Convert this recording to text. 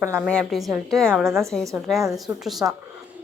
பண்ணலாமே அப்படின்னு சொல்லிட்டு அவளை தான் செய்ய சொல்கிறேன். அது சுற்றுச்சா.